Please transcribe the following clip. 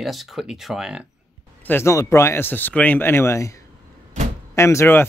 Let's quickly try it. So it's not the brightest of screen, but anyway, M0F.